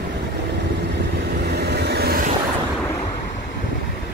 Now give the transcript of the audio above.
(no speech)